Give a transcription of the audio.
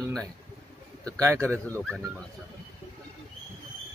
नाही तर काय करायचं लोकांनी मला सांगा.